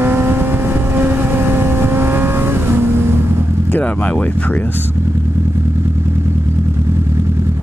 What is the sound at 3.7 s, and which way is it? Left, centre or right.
Speech, left.